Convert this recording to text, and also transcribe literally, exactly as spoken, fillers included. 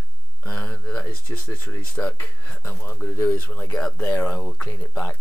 And that is just literally stuck. And what I'm gonna do is when I get up there I will clean it back.